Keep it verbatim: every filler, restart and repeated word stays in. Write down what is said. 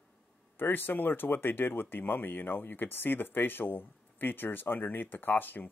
Very similar to what they did with the Mummy, you know. You could see the facial features underneath the costume.